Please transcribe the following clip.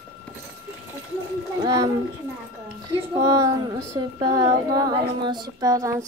Ik nog een klein eilandje maken. Gewoon superhelden, allemaal superhelden aan het.